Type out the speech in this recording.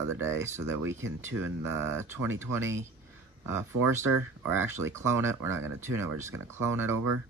Other day so that we can tune the 2020 Forester, or actually clone it. We're not going to tune it, we're just going to clone it over.